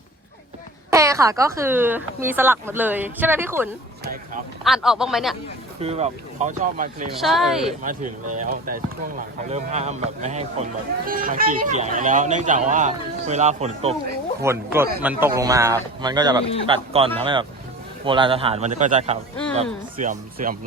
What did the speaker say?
โอเคค่ะก็คือมีสลักหมดเลย ใช่ไหมพี่ขุน ใช่ครับ อ่านออกบ้างไหมเนี่ย คือแบบเขาชอบมาเคลม ใช่ ว่ามาถึงแล้ว แต่ช่วงหลังเขาเริ่มห้ามแบบไม่ให้คนแบบมาขีดเขียนกันแล้ว เนื่องจากว่าเวลาฝนตกฝนกรดมันตกลงมา มันก็จะแบบกัดกร่อนทำให้แบบโบราณสถานมันก็จะครับแบบเสื่อมเสื่อม